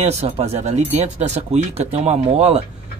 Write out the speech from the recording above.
Isso, rapaziada, ali dentro dessa cuíca tem uma mola.